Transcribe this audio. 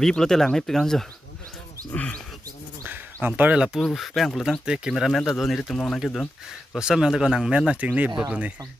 Bi pulote langmepik an jo. Anpar lapu pang pulo tangte cameraman ta do, nelitum along nangkedun. Koson yang te ko nangmen nangchingni bop lo ni.